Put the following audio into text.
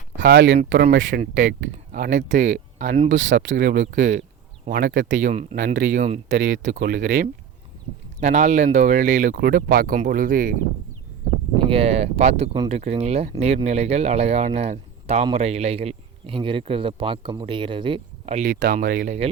Hall information tech அனைத்து அன்பு சப்ஸ்கிரைபர்களுக்கு வணக்கத்தையும் நன்றியும் தெரிவித்துக் கொள்கிறேன். இந்த நாளில் இந்த வேளையில் கூட பார்க்கும் பொழுது நீங்கள் பார்த்து கொண்டிருக்கிறீங்கள நீர்நிலைகள், அழகான தாமரை இலைகள் இங்கே இருக்கிறத பார்க்க முடிகிறது. அல்லி தாமரை இலைகள்.